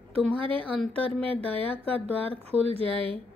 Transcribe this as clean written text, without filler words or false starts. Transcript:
तुम्हारे अंतर में दया का द्वार खुल जाए।